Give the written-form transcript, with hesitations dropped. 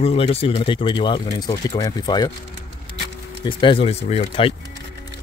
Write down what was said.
Legacy, we're going to take the radio out. We're going to install Kiko amplifier. This bezel is real tight.